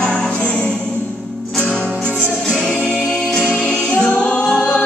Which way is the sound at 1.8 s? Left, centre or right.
Left.